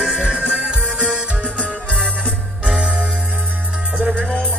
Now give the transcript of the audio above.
Ándale, primo.